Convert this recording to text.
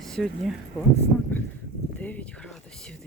Сьогодні класно, 9 градусів.